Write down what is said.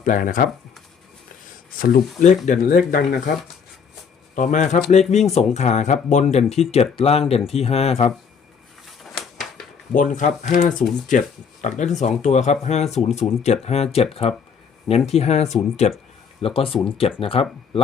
แลนะครับ สรุปเลขเด่นเลขดังนะครับ ต่อมาครับเลขวิ่งสงขลาครับ บนเด่นที่ 7 ล่างเด่นที่ 5 ครับ บนครับ 507 ตัดได้ทั้ง2ตัวครับ 500757 ครับ เน้นที่ 507 แล้วก็ 07 นะครับ